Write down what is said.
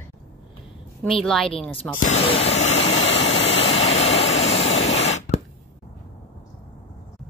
Me lighting the smoker tube.